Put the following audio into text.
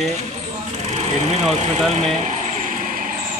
Irwin hospital में।